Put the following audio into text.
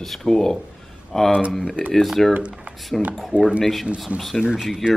School. Is there some coordination, some synergy here?